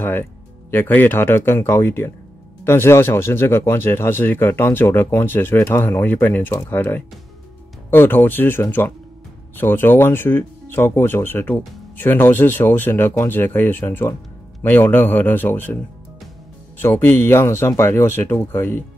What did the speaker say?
抬，也可以抬得更高一点，但是要小心这个关节，它是一个单肘的关节，所以它很容易被你转开来。二头肌旋转，手肘弯曲超过90度，拳头是球形的关节可以旋转，没有任何的手型。手臂一样360度可以。